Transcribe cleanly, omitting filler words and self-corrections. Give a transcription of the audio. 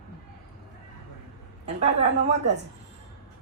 અને પાછો આનો મગજ.